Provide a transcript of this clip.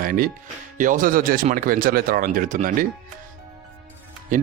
అండి. ఈ హౌసెస్ వచ్చేసి మనకి వెంచర్లు అయితే రావడం జరుగుతుందండి.